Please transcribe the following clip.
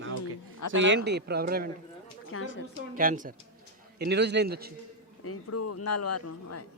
Okay. So ఏంటి problem ఏంటి? Cancer. Cancer. ఎన్ని రోజులైంది వచ్చి? ఇప్పుడు 4 వారం.